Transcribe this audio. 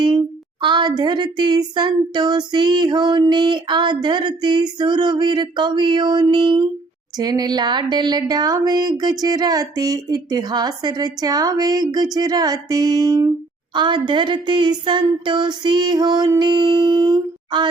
આ ધરતી સંતો સિંહોની, આ ધરતી સુરવીર કવિઓની. જેને લાડ લડાવે ગુજરાતી, ઇતિહાસ રચાવે ગુજરાતી. આ ધરતી સંતો સિંહોની, આ.